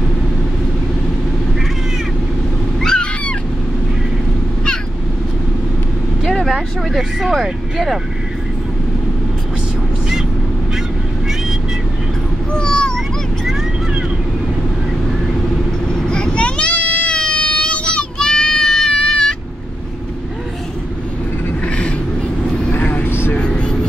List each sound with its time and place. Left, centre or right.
2.8 s goose: centre
6.2 s vehicle: centre
6.5 s speech: centre
12.5 s a sound: centre
15.9 s a sound: centre
21.6 s vehicle: centre; by 23.3 s left
23.3 s vehicle: centre